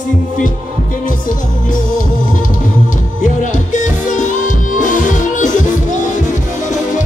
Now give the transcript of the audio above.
Sin fin que me hace daño. Y ahora que solo yo estoy.